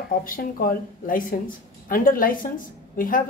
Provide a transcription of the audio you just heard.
Option called license. Under license, we have